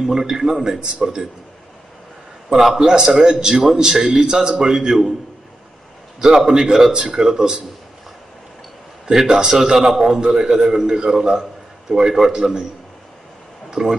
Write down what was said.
मुलं टिकणार नाहीत स्पर्धेत. पण आपल्या सगळ्या जीवनशैलीचाच बळी देऊन जर आपण हे घरात स्वीकारत असू, तर हे ढासळताना पाहून जर एखाद्या व्यंगकाराला ते वाईट वाटलं नाही तर मग.